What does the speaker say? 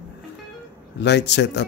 Light setup.